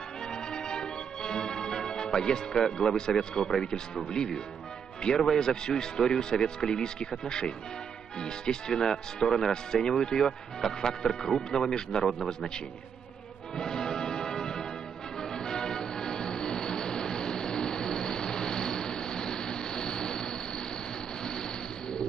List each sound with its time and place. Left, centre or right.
0.3 s music: centre
2.1 s speech: centre
13.6 s music: centre
21.2 s vehicle: centre